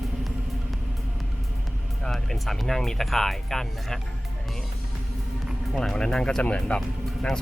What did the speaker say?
ก็จะเป็นสามที่นั่งมีตะข่ายกั้นนะฮะอันนี้ ข้างหลังเวลานั่งก็จะเหมือนแบบนั่ง